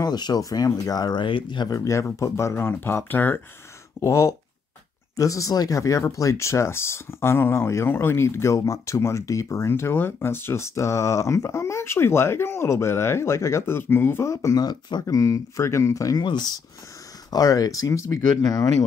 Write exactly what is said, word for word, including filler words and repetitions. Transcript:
Know the show Family Guy, right? You ever, you ever put butter on a Pop-Tart? Well, this is like, have you ever played chess? I don't know. You don't really need to go too much deeper into it. That's just, uh, I'm, I'm actually lagging a little bit, eh? Like, I got this move up and that fucking friggin' thing was... Alright, seems to be good now anyway.